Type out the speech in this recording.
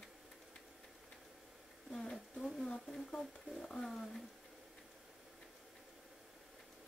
Now, I don't know, I think I'll put a